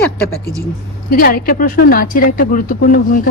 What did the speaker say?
একটা প্যাকেজিং। যদি আরেকটা প্রশ্ন, নাচের একটা গুরুত্বপূর্ণ ভূমিকা।